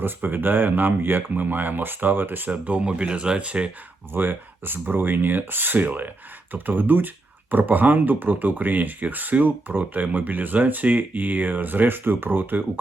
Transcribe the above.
Розповідає нам, як ми маємо ставитися до мобілізації в Збройні сили. Тобто ведуть пропаганду проти українських сил, проти мобілізації і, зрештою, проти